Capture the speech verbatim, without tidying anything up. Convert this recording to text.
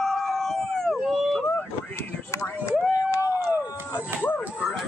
Looks like Radiator Springs.